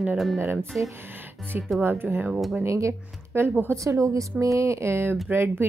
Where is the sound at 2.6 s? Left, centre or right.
Right.